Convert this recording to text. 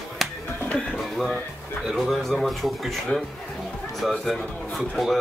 Valla Erol her zaman çok güçlü. Zaten futbol.